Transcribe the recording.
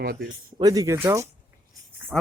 আমাদের। ওইদিকে যাও।